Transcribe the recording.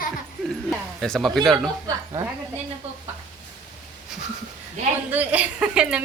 S ಅಮ್ಮ ಪಿದಾಡ್ನು. ನಿನ್ನ ಪಪ್ಪ ಒಂದು. ಎನ್ನ.